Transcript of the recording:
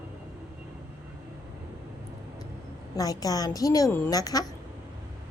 รายการที่1นะคะ